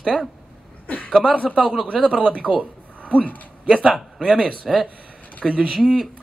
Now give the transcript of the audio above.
Vostè? Que m'ha receptat alguna coseta per la picor. Punt. Ja està, no hi ha més, eh? Que llegir.